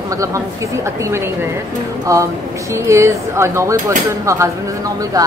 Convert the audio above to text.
मतलब हम किसी अति में नहीं रहे हैं। She is a normal person, her husband is a normal guy.